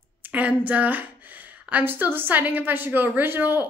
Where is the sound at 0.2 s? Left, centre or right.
Right.